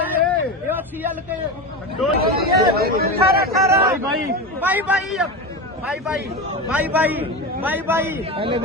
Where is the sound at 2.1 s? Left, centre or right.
Right.